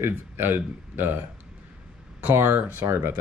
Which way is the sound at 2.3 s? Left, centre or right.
Right.